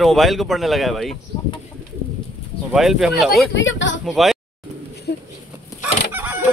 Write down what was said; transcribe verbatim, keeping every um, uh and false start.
Mobile को पड़ने लगा है भाई, मोबाइल पे हमला। मोबाइल।